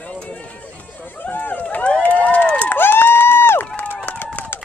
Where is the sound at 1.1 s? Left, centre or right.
Left.